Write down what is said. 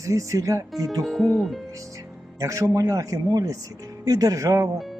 Звідсіля і духовність. Якщо монахи моляться, і держава.